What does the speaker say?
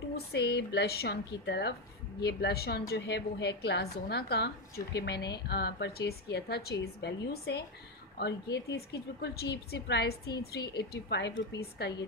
2 से blush on की तरफ। ये ब्लश ऑन जो है वो है क्लाजोना का, जो कि मैंने परचेज़ किया था चेज़ वैल्यू से, और ये थी इसकी बिल्कुल चीप सी प्राइस थी, 385 रुपीज़ का ये।